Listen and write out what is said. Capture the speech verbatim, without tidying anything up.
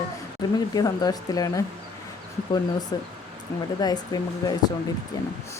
Ice cream കിട്ടിയ സന്തോഷത്തിലാണ് പൊന്നൂസ്. അവരത് ഐസ്ക്രീമൊക്കെ കഴിച്ചുകൊണ്ടിരിക്കുകയാണ്.